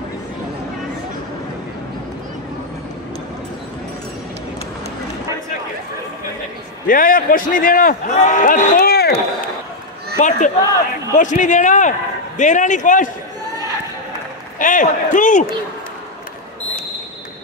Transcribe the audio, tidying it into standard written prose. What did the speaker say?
Yeah, कुछ नहीं देना। That's 4. But कुछ नहीं देना, देना नहीं कुछ। Hey, 2.